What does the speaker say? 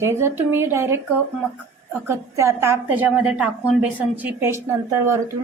जर तुम्ही डायरेक्ट त्या ताक त्याच्यामध्ये टाकून बेसनची पेस्ट नंतर वरतून.